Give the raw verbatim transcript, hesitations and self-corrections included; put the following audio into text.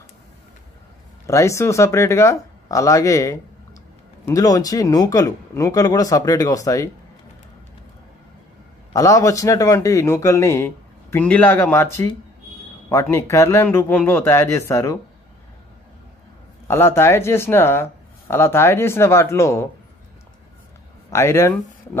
Rice సపరేట్గా, అలాగే ఇందులో ఉంచి నూకలు నూకలు కూడా సపరేట్గా వస్తాయి. అలా వచ్చినటువంటి నూకల్ని పిండిలాగా మార్చి వాటిని కర్లన్ రూపంలో తయారు చేస్తారు. అలా తయారు చేసిన అలా తయారు చేసిన వాటిలో ఐరన్.